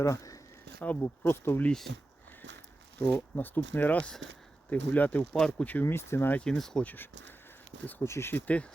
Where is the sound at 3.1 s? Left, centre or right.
Left; by 5.6 s centre.